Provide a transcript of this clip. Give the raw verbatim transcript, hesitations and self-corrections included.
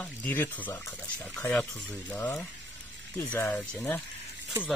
Diri tuz arkadaşlar. Kaya tuzuyla güzelce ne tuzla.